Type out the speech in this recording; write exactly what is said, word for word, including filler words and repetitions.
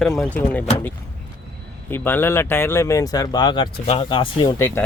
మంచిగా ఉన్నాయి బండి. ఈ బండ్లలో టైర్లే మెయిన్ సార్, బాగా ఖర్చు, బాగా కాస్ట్లీ ఉంటాయి టైర్.